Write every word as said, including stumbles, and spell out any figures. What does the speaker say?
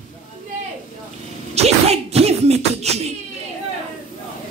She said, give me to drink.